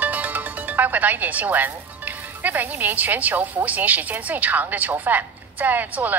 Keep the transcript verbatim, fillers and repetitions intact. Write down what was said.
欢迎回到一点新闻。日本一名全球服刑时间最长的囚犯，在做了。